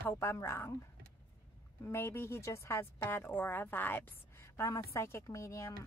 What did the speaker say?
Hope I'm wrong. Maybe he just has bad aura vibes. But I'm a psychic medium.